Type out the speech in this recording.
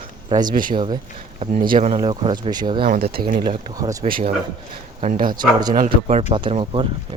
Price বেশি হবে। আপনি নিজে বানালেও খরচ বেশি হবে, আমাদের থেকে নিলেও একটু খরচ বেশি হবে। কারণ এটা হচ্ছে অরিজিনাল রূপার পাতের উপর।